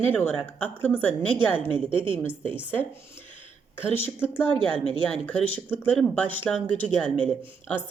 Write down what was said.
Genel olarak aklımıza ne gelmeli dediğimizde ise karışıklıklar gelmeli. Yani karışıklıkların başlangıcı gelmeli.